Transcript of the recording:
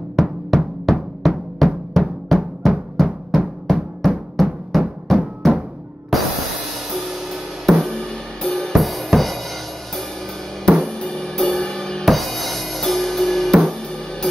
(no speech)